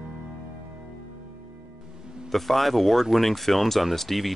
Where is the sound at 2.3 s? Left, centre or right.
Centre.